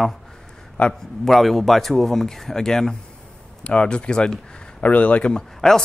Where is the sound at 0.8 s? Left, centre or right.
Left.